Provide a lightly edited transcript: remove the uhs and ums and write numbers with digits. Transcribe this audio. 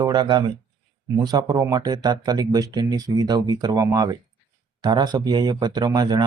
ગામે મુસાફરો માટે તાત્કાલિક બસ સ્ટેન્ડની સુવિધા ઊભી કરવામાં આવે. ધારાસભ્યએ પત્રમાં જણાવ્યું.